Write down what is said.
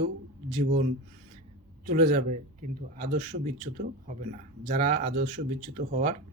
জীবন চলে যাবে, কিন্তু আদর্শ বিচ্যুত হবে না। যারা আদর্শ বিচ্যুত হওয়ার।